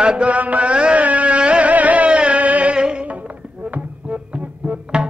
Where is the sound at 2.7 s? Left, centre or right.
Right.